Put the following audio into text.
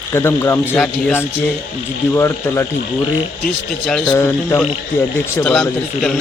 कदम, ग्रामसेवक SK Jiddiwad, तलाठी गोरे, 30 ते 40 कुटुंब तंटामुक्ती अध्यक्ष बालाजी स्थलांतरित.